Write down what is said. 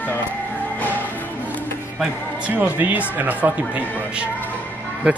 Like two of these and a fucking paintbrush. That's